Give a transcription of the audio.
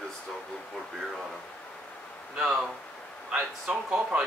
Because Stone Cold poured beer on him. No. Stone Cold probably.